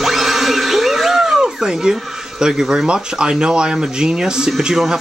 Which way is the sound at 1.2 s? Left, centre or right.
Centre.